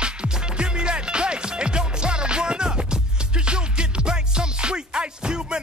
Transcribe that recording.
Give me that bass and don't try to run up, 'cause you'll get banked some sweet Ice Cube and.